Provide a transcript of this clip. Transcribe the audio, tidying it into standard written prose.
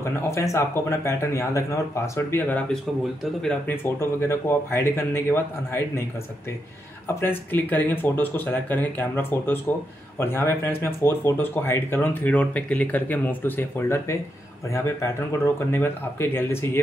करना। और फ्रेंड्स आपको अपना पैटर्न याद रखना और पासवर्ड भी, अगर आप इसको भूलते हो तो फिर अपनी फ़ोटो वगैरह को आप हाइड करने के बाद अनहाइड नहीं कर सकते। अब फ्रेंड्स क्लिक करेंगे, फ़ोटोज़ को सेलेक्ट करेंगे, कैमरा फ़ोटोज़ को, और यहाँ पे फ्रेंड्स मैं 4 फ़ोटोज़ को हाइड कर रहा हूँ। 3 डॉट पे क्लिक करके move to save folder पे, और यहाँ पे पैटर्न को ड्रॉ करने के बाद आपके गैलरी से ये।